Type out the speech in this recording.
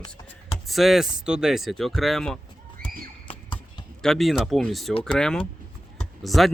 CS110 окремо. Кабіна повністю окремо. Задня.